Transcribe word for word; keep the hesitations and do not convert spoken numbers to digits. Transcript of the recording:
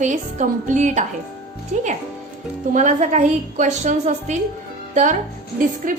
Face complete आहे. ठीक आहे. तुम्हाला जर काही क्वेश्चन्स असतील तर डिस्क्रिप्शन.